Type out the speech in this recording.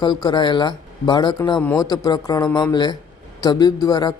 કરાયેલા બાળકના મોત પ્રકરણ મામલે તબીબ દ્વારા.